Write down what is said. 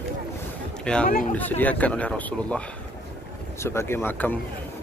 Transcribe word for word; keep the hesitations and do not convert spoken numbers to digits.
Yang disediakan oleh Rasulullah sebagai makam.